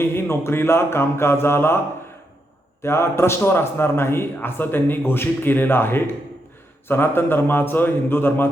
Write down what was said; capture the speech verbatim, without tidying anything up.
नोकरीला, कामकाजाला त्या ट्रस्टवर असणार नाही, असं त्यांनी घोषित केलेलं आहे. सनातन धर्माचं, हिंदू धर्माचं.